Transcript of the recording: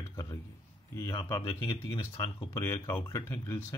कर रही है। ये यहाँ पर आप देखेंगे तीन स्थान के ऊपर एयर का आउटलेट है, ग्रिल्स हैं।